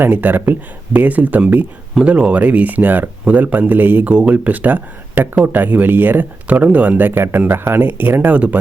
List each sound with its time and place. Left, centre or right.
0.0 s speech: right
4.1 s speech: centre